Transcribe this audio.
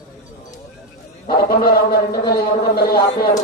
11వ round 2750.